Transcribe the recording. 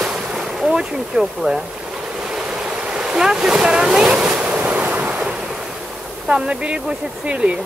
Очень теплая. С нашей стороны, там на берегу Сицилии,